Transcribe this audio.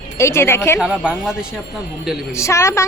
এই যে দেখেন, সারা বাংলাদেশে আপনার হোম ডেলিভারি। সারা।